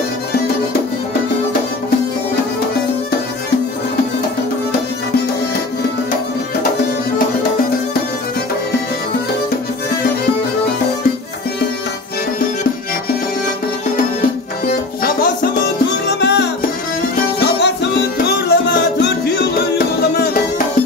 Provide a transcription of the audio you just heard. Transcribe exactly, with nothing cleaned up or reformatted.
Şabasımı turlama, şabasımı turlama, dört yolu yolama.